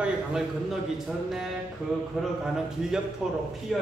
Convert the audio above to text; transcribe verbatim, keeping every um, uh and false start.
강을 건너기 전에 그 걸어가는 길 옆으로 피어.